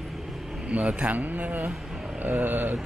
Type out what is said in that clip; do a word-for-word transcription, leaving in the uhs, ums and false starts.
Tháng uh,